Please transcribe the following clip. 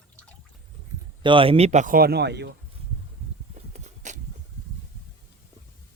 แต่ว่ามีปลาค่อน้อยอยู่